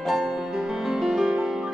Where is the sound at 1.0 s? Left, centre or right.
Centre.